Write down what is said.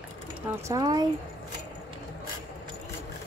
Outside.